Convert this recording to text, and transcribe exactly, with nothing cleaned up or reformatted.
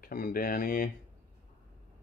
Coming down here.